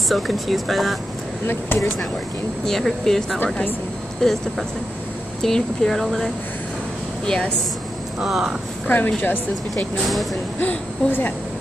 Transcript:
So confused by that. My computer's not working. Yeah, her computer's not working. Depressing. It is depressing. Do you need your computer at all today? Yes. Ah, Crime and justice. We take notes and what was that?